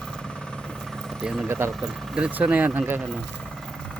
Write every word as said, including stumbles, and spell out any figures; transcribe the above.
Pati yung nagatarton. Diretso na yan hanggang ano.